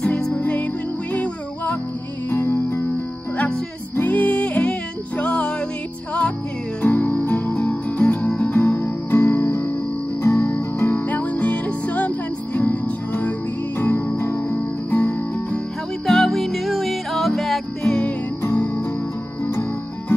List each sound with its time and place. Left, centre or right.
0.4 s music: left
2.2 s music: left
3.9 s music: left
6.8 s music: left
8.7 s music: left
10.2 s music: left
10.9 s music: left
14.6 s music: left
16.1 s music: centre
18.4 s music: left